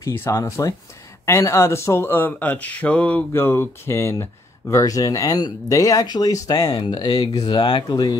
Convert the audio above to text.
Piece, honestly. And the Soul of a Chogokin version, and they actually stand exactly